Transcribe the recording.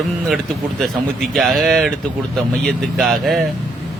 எடுத்து கொடுத்த சமுத்திக்காக, எடுத்து கொடுத்த மையத்துக்காக.